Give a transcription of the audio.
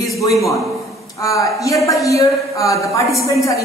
Is going on. Year by year, the participants are